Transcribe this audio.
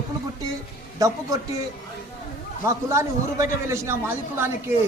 కుట్టి డప్పు కొట్టి మా కులాన్ని ఊరు బయట వెళ్ళేసిన మాది కులానికి.